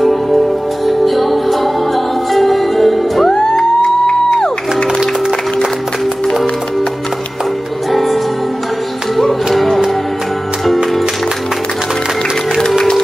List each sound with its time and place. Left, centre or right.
0.0 s music: centre
3.3 s music: left
7.9 s music: centre
9.5 s music: centre